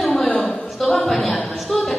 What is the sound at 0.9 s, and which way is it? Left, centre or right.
A woman's voice, centre.